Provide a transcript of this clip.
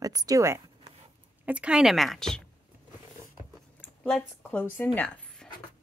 Let's do it. It's kind of match. Let's close enough.